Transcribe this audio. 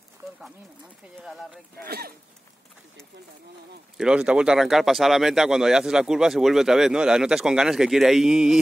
Todo el camino, no es que llegue a la recta y se suelta, no, no, no. Y luego se te ha vuelto a arrancar, pasar la meta, cuando ya haces la curva se vuelve otra vez, ¿no? La notas con ganas que quiere ahí.